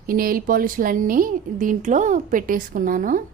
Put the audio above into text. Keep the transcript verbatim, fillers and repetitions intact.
ఈ నెయిల్ పాలిష్లన్నీ దీంట్లో పెట్టేసుకున్నాను.